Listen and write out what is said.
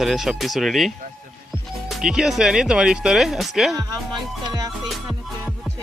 সবকিছু রেডি। কি কি আছে আনি তোমার ইফতারে আজকে? আমার ইফতারে আছে এখানে হচ্ছে।